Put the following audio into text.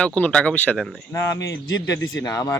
কোনো টাকা পয়সা দেন নাই? না, আমি জিদ্দে দিছি না আমার।